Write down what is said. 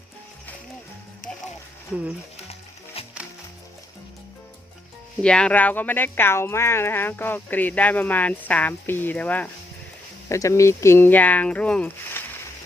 นี่ได้ออก ยางเราก็ไม่ได้เก่ามากนะคะ ก็กรีดได้ประมาณ3 ปีแต่ว่า เราจะมีกิ่งยางร่วง